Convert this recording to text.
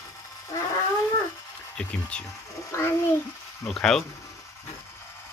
यो किम्ची हो। ल खाऊ।